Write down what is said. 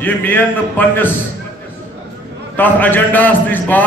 یِم یِن نہٕ پننِس تتھ ایجنڈاہس نِش باز۔